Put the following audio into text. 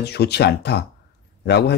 좋지 않다라고 할.